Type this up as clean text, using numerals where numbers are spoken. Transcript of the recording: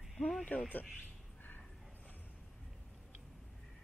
うん、上手。